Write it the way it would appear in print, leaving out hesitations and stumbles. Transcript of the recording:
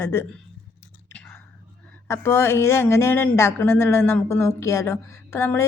അപ്പോൾ ഇതെങ്ങനെയാണ് ഉണ്ടാക്കണമെന്നുള്ളത് നമുക്ക് നോക്കിയാലോ. അപ്പോൾ നമ്മൾ